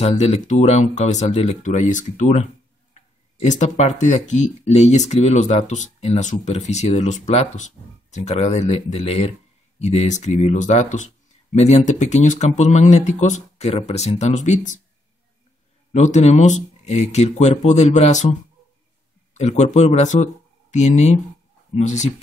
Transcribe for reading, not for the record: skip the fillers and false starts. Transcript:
De lectura, un cabezal de lectura y escritura. Esta parte de aquí lee y escribe los datos en la superficie de los platos. Se encarga de leer y de escribir los datos mediante pequeños campos magnéticos que representan los bits. Luego tenemos que el cuerpo del brazo tiene, no sé si